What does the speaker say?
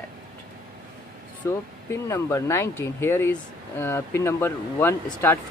So pin number 19, here is pin number 1 start.